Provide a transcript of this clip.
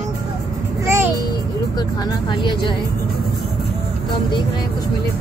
नहीं। रुक कर खाना खा लिया जाए। तो हम देख रहे हैं कुछ मिले।